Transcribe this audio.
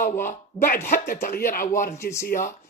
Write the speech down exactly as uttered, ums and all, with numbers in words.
وبعد حتى تغيير عوار الجنسية.